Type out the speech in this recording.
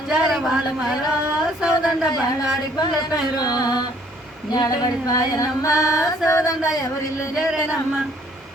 జారవాలు మారో సౌదండ బంగారి కొండ పేరు. ఏడబడిపాయనమ్మ సౌదండ ఎవరిల్లు చేరేనమ్మ.